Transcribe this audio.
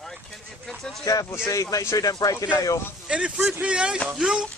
Careful, Steve. Make sure you don't break a nail. Any free PAs? You?